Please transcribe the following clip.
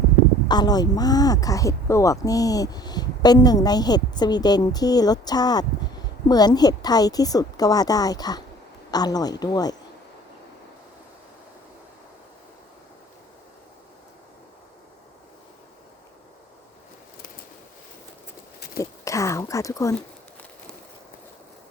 อร่อยมากค่ะเห็ดปลวกนี่เป็นหนึ่งในเห็ดสวีเดนที่รสชาติเหมือนเห็ดไทยที่สุดก็ว่าได้ค่ะ อร่อยด้วย เห็ดขาวค่ะทุกคน